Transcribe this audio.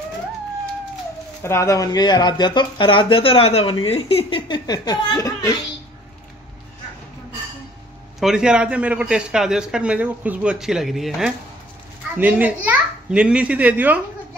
राधा बन गई आराध्या तो राधा बन गई। थोड़ी सी आराध्या मेरे को टेस्ट करा दो इसका, मेरे को खुशबू अच्छी लग रही है। निन्नी निन्नी सी दे दियो।